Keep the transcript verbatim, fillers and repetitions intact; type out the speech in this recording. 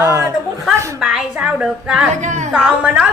Tôi quất hết bài sao được rồi. Còn mà nói.